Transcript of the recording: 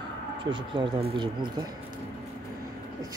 Çocuklardan biri burada.